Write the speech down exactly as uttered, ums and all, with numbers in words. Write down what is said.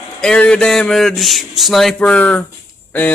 Area damage, sniper, and